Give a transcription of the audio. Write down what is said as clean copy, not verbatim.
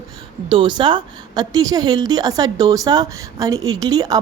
डोसा, अतिशय हेल्दी असा डोसा आणि इडली.